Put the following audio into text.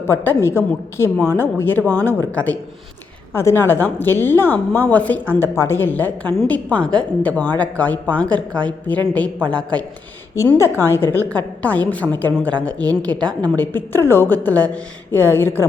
பட்ட மிக முக்கியமான உயர்வான ஒரு கதை. அதனால தான் எல்லா அமாவாசை அந்த படையலில் கண்டிப்பாக இந்த வாழைக்காய், பாகற்காய், பிரண்டை, பலாக்காய் இந்த காய்கறிகள் கட்டாயம் சமைக்கணுங்கிறாங்க. ஏன்னு கேட்டால் நம்முடைய பித்ருலோகத்தில் இருக்கிற.